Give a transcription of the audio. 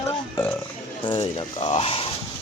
Ay, nako.